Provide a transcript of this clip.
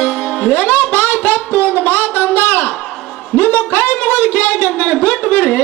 ಏನೋ ಬಾಯ್ ತಪ್ಪು ಒಂದು ಮಾತು ಅಂದಾಳ, ನಿಮ್ಮ ಕೈ ಮುಗಿದು ಕೇಳ್ಕೊಂತಾನೆ ಬಿಟ್ಟು ಬಿಡ್ರಿ.